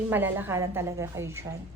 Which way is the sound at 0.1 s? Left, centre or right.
Centre.